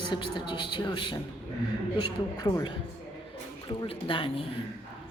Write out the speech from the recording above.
648. Już był król. Król Danii.